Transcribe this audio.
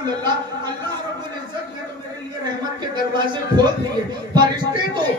अल्लाह रब्बुल इज्जत ने तो मेरे लिए रहमत के दरवाजे खोल दिए, फरिश्ते तो।